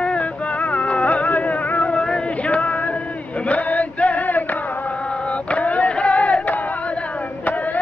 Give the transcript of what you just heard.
بايع وشاري. من تقاطع.